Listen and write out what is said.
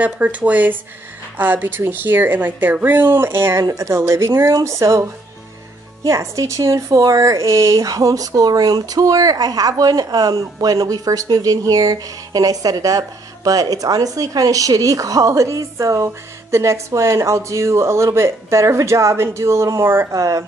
Up her toys between here and like their room and the living room. So yeah, stay tuned for a homeschool room tour. I have one when we first moved in here and I set it up, but it's honestly kind of shitty quality. So the next one I'll do a little bit better of a job and do a little more